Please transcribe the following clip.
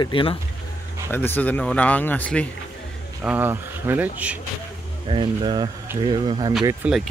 You know, this is an Orang Asli village, and I'm grateful I